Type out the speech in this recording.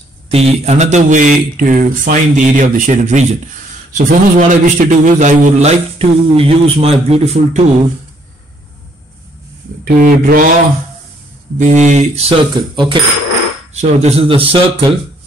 the another way to find the area of the shaded region. So foremost, what I wish to do is I would like to use my beautiful tool to draw the circle. Okay, so this is the circle.